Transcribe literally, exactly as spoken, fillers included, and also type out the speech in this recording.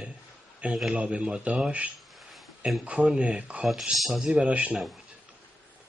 انقلاب ما داشت امکان کادرسازی براش نبود.